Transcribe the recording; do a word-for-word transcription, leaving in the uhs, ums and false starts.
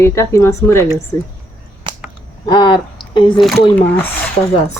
টাকি মাছ মরে গেছে। আর এই যে কই মাছ তাজা আছে।